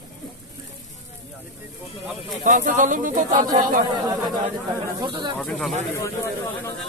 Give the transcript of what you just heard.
चालतो चालू तो चालतो।